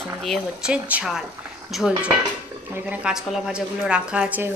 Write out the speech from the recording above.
দিয়ে হচ্ছে ঝাল, ঝোল ঝোল। আর এখানে কাঁচকলা ভাজাগুলো রাখা আছে।